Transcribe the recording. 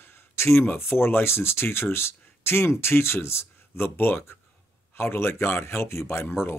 Team of 4 licensed teachers. Team teaches the book, How to Let God Help You by Myrtle.